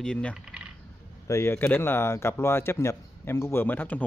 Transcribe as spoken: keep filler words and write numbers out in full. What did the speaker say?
Zin nha. Thì cái đến là cặp loa chép Nhật em cũng vừa mới thắp trong thùng.